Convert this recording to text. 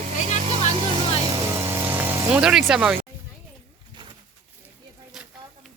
હું તો રિક્ષામાં આવી.